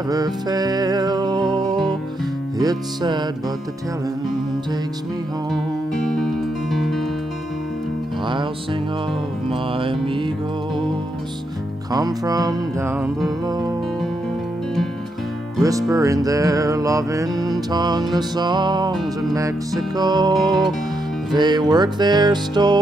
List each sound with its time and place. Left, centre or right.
0.1 s music: centre
6.0 s music: centre
9.5 s music: centre
11.9 s music: centre
15.6 s music: centre